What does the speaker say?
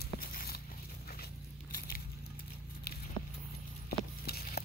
(no speech)